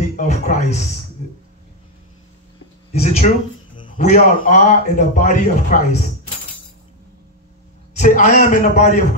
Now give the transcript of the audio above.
Of Christ. Is it true? We all are in the body of Christ. Say, "I am in the body of